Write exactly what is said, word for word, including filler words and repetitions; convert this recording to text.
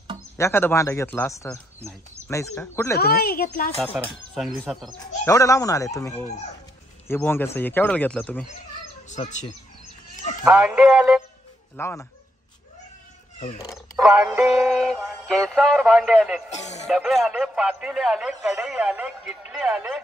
एखादं भांडं घेतलं असतं. नाही. नाहीच का? कुठले तुम्ही? होय, घेतला. सातारा, सांगली सातारा. एवढ्या लांबून आले तुम्ही? हो. हे बोंग्याचं हे केवढ्याला घेतलं तुम्ही? सातशे. भांडे आले. लावा ना. हो. भांडी, केसावर भांडे आले, डबे आले, पातेले आले, कढई आले, किटली आले.